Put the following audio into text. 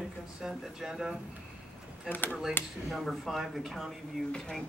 Consent agenda as it relates to number 5, the County View Tank.